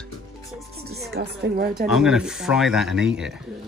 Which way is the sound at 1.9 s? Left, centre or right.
Centre.